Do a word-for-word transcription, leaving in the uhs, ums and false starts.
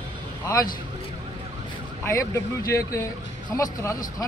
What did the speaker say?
आज I F W J के समस्त राजस्थान।